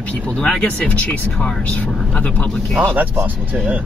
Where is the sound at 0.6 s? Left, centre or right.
Left.